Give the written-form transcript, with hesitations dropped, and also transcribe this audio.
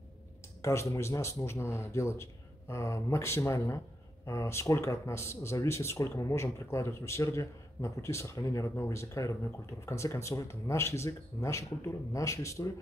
Каждому из нас нужно делать максимально, сколько от нас зависит, сколько мы можем прикладывать усердие на пути сохранения родного языка и родной культуры. В конце концов, это наш язык, наша культура, наша история.